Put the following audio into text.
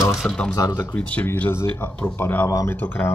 Dal jsem tam vzadu takový tři výřezy a propadává mi to krásně.